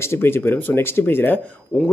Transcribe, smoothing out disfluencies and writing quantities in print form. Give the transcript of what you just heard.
Next page போயிடும். So next பேஜில் உங்களோட